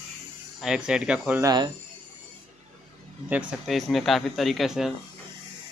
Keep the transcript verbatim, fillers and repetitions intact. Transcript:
एक साइड का खोलना है। देख सकते हैं इसमें काफ़ी तरीके से।